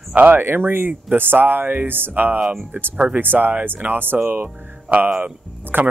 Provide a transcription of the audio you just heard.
Emory, the size, it's perfect size, and also coming